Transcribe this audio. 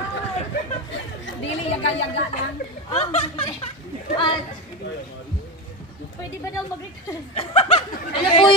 Dili, yaga-yaga lang. Pwede ba daw mag-request? Ano po?